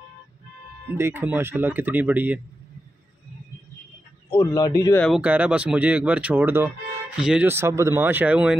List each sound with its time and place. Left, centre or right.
0.9 s speech: centre
4.3 s speech: centre
5.0 s speech: centre